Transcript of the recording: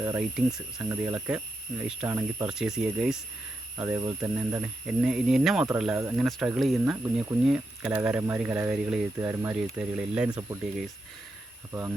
Writings സംഗതികളൊക്കെ ഇഷ്ടമാണെങ്കിൽ purchase ചെയ്യുക ഗൈസ്. അതേപോലെ തന്നെ എന്താണ്, എന്നെ മാത്രമല്ല, അങ്ങനെ സ്ട്രഗിൾ ചെയ്യുന്ന കുഞ്ഞു കുഞ്ഞ് കലാകാരന്മാരും കലാകാരികളും എഴുത്തുകാരന്മാരും എഴുത്തുകാരികളും എല്ലാവരും സപ്പോർട്ട് ചെയ്യുക ഗൈസ്. അപ്പോൾ.